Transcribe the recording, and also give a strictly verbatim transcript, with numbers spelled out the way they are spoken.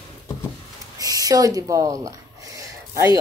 Show de bola. Aí, ó.